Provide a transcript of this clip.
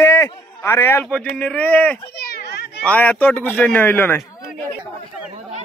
আরে অল্প জন্য রে, আর এতটুকুর জন্য হইল না।